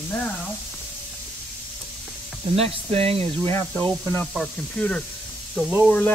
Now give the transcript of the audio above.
Now, the next thing is we have to open up our computer. The lower left.